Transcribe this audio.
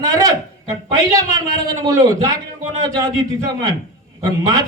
कारण पहिला मान महाराजांना बोलो, जागरण कोणाच्या आधी तिचा मान, पण माझा.